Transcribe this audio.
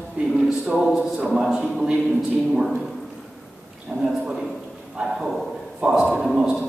Being extolled so much, he believed in teamwork. And that's what he, I hope, fostered in most of